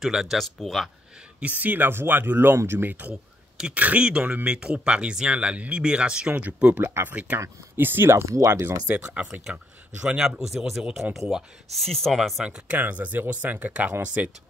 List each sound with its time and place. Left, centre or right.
0.0 s speech: centre
1.4 s speech: right
3.5 s speech: centre
4.5 s speech: centre
6.8 s speech: right
8.8 s speech: centre
12.4 s speech: centre